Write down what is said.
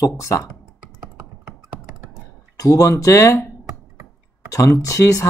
접속사. 두 번째, 전치사.